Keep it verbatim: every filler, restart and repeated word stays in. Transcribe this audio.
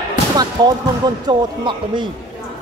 ស្មាត់ថនក្នុងគុនចូលថ្នាក់ទៅមី។